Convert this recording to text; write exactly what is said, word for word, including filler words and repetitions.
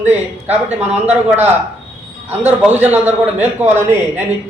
ఉంది. కాబట్టి మనం అందరం కూడా, అందరూ బహుజనులందరూ కూడా మేల్కోవాలని నేను.